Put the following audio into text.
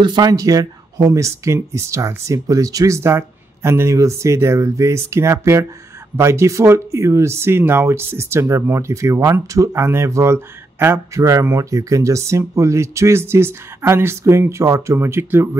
You'll find here home screen style. Simply choose that, and then you will see there will be a screen appear. By default, you will see now it's standard mode. If you want to enable AppDrawer mode, you can just simply choose this and it's going to automatically